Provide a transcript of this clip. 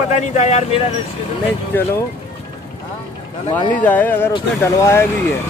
पता नहीं था यार मेरा रजिस्ट्रेशन। नहीं चलो मान ली जाए अगर उसने डलवाया भी है।